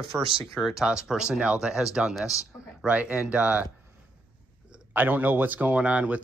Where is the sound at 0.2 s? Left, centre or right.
Centre.